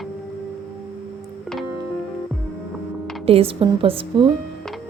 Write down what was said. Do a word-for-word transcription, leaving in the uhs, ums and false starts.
Tea spoon పసుపు.